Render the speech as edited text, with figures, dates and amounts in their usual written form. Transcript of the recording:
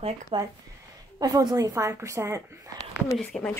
Quick, but my phone's only 5%. Let me just get my